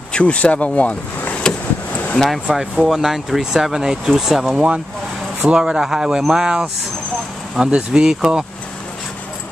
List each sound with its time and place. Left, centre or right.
0.1 s speech: left
1.5 s vehicle: centre
2.4 s speech: centre